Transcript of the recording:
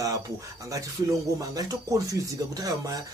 Apo angachifila ngoma, angachitoconfusika kuti aiwa.